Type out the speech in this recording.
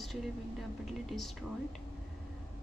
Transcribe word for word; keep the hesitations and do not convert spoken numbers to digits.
Still being rapidly destroyed.